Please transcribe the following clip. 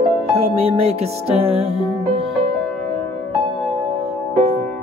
Help me make a stand.